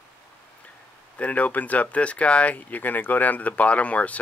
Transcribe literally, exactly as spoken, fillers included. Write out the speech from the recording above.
Then it opens up this guy. You're gonna go down to the bottom where it says